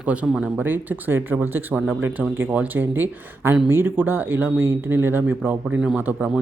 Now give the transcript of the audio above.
కోసం మా number 8686661887కి call చేయండి. అండ్ మీరు కూడా ఇలా మీ ఇంటిని లేదా మీ ప్రాపర్టీని మాతో ప్రమోట్.